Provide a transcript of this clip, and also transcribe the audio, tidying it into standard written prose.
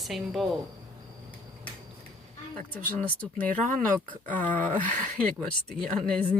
Same bowl. Так, це вже наступний ранок. Як бачите, я не знімаю.